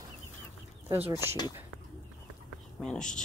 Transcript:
Those were cheap. Managed.